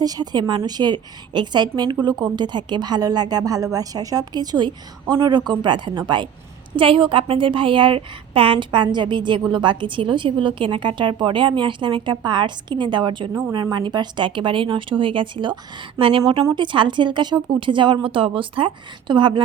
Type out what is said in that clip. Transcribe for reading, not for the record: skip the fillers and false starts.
সাথে মানুষের এক্সাইটমেন্টগুলো কমতে থাকে, ভালো লাগা, ভালোবাসা সব কিছুই অন্যরকম প্রাধান্য পায়। যাই হোক, আপনাদের ভাইয়ার প্যান্ট পাঞ্জাবি যেগুলো বাকি ছিল সেগুলো কেনাকাটার পরে আমি আসলাম একটা পার্স কিনে দেওয়ার জন্য। ওনার মানি পার্সটা একেবারেই নষ্ট হয়ে গেছিলো, মানে মোটামুটি ছাল ছিলকা সব উঠে যাওয়ার মতো অবস্থা। তো ভাবলাম।